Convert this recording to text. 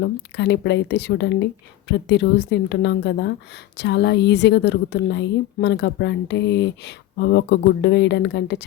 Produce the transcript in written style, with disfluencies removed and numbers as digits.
కానీ ఇప్పుడైతే చూడండి, ప్రతిరోజు తింటున్నాం కదా, చాలా ఈజీగా దొరుకుతున్నాయి మనకు. అప్పుడంటే ఒక గుడ్డు వేయడానికంటే.